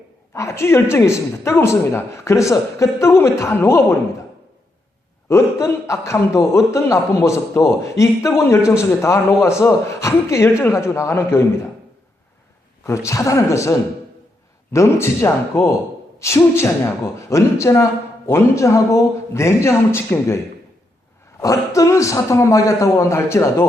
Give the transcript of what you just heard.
아주 열정이 있습니다. 뜨겁습니다. 그래서 그 뜨거움에 다 녹아버립니다. 어떤 악함도 어떤 나쁜 모습도 이 뜨거운 열정 속에 다 녹아서 함께 열정을 가지고 나가는 교회입니다. 그리고 차다는 것은 넘치지 않고 치우치 아니하고 언제나 온전하고 냉정함을 지키는 교회예요. 어떤 사탄과 마귀가 다가온다 할지라도.